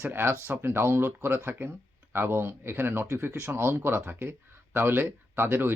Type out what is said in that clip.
apps আপনি download করে থাকেন এবং এখানে নোটিফিকেশন অন করা থাকে, তাহলে তাদের ওই